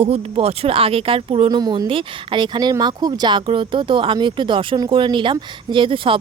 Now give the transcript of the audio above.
বহুত বছর আগেকার পুরনো মন্দির, আর এখানের মা খুব জাগ্রত। তো আমি একটু দর্শন করে নিলাম, যেহেতু সব।